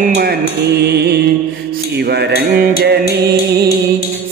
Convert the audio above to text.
Mani Sivaranjani.